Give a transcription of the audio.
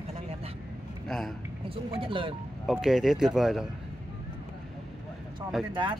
Khả năng là em làm. À. Anh Dũng có nhận lời. Ok, thế tuyệt vời rồi. Cho nó lên đá.